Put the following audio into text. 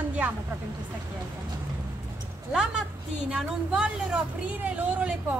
Andiamo proprio in questa chiesa. La mattina non vollero aprire loro le porte.